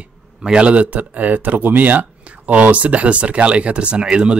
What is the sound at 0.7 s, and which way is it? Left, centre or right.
A man's voice, right.